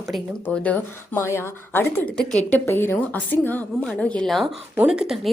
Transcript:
அப்படின்னும் போது மாயா அடுத்தடுத்து கெட்ட பேரும் அசிங்கம் அவமானம் எல்லாம் உனக்கு தானே.